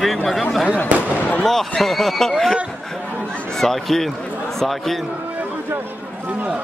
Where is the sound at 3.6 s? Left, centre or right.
Centre.